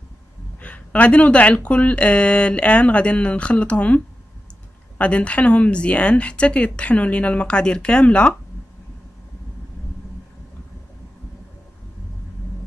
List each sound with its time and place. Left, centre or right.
0.6 s speech: left